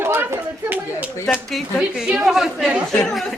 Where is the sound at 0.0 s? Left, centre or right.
Right.